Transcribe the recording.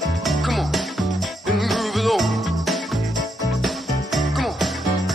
Come on and groove along. Come on.